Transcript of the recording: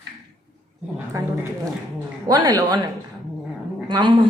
கண்டுபிடிக்கிறாரு. ஒன்றும் இல்லை, ஒன்றும் இல்லை. மம்மா.